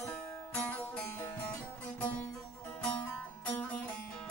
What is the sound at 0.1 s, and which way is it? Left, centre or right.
Music, centre.